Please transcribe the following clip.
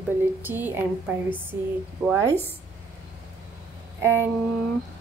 And privacy wise. And